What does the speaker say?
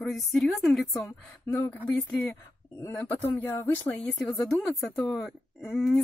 Вроде с серьезным лицом, но как бы если потом я вышла, и если вот задуматься, то не